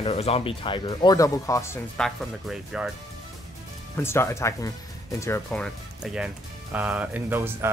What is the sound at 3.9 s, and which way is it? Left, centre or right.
Speech, centre.